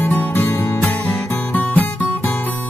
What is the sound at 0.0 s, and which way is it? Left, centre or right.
Music, left.